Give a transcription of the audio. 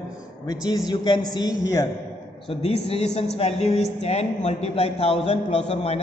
Which is you can see here. So this resistance value is 10 multiply 1000 plus or minus.